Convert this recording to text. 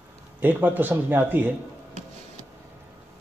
एक बात तो समझ में आती है।